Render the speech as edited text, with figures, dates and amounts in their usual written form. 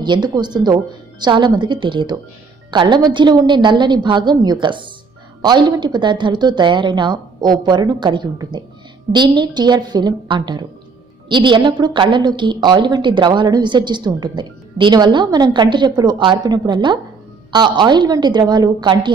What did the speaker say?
ఎందుకు వస్తుందో చాలా మందికి తెలియదు. కళ్ళ మధ్యలో ఉండే నల్లని భాగం మ్యూకస్ ఆయిల్ వంటి పదార్థాలతో తయారైన ఓ పొరను కలిగి ఉంటుంది. దీన్నే టియర్ ఫిల్మ్ అంటారు. ఇది ఎల్లప్పుడూ కళ్లలోకి ఆయిల్ వంటి ద్రవాలను విసర్జిస్తూ ఉంటుంది. దీనివల్ల మనం కంటి రెప్పలు ఆర్పినప్పుడల్లా ఆ ఆయిల్ వంటి ద్రవాలు కంటి